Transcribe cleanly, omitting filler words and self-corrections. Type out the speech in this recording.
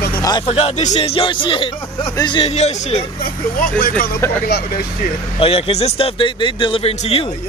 I forgot this shit is your shit. This shit is your shit. I'm not gonna walk way across the parking lot with that shit. Oh yeah, because this stuff they delivering to you.